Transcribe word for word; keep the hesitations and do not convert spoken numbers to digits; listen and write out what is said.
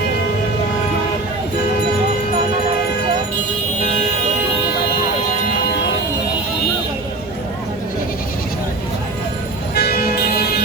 (no speech)